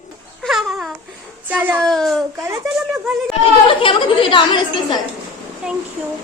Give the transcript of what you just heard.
চলো চলো চলো, আমরা ঘরে। এটা আমার special. Thank you.